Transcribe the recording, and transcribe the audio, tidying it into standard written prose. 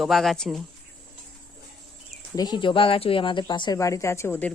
জবা গাছ নেই, দেখি জবা গাছ ওই আমাদের পাশের বাড়িতে আছে, ওদের।